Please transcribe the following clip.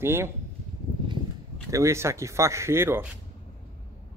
Tem esse aqui, facheiro, ó.